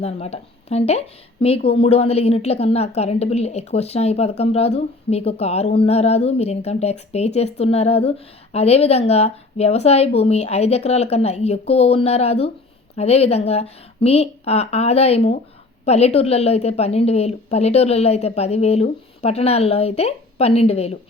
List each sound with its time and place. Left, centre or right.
0.0 s a woman's voice: left